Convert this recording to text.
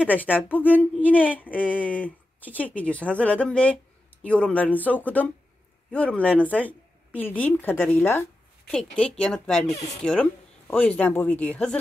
Arkadaşlar bugün yine çiçek videosu hazırladım ve yorumlarınızı okudum. Yorumlarınıza bildiğim kadarıyla tek tek yanıt vermek istiyorum. O yüzden bu videoyu hazırladım.